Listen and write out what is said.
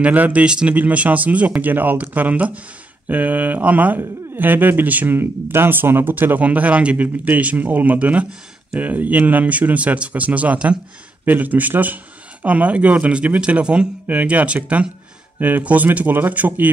Neler değiştiğini bilme şansımız yok geri aldıklarında. Ama HB Bilişim'den sonra bu telefonda herhangi bir değişim olmadığını yenilenmiş ürün sertifikasında zaten belirtmişler. Ama gördüğünüz gibi telefon gerçekten kozmetik olarak çok iyi.